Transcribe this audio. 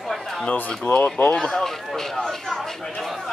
Mills the glow up bulb.